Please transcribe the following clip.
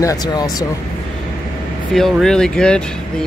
Nuts are also feel really good.